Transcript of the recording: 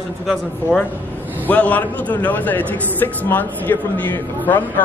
In 2004. What a lot of people don't know is that it takes 6 months to get from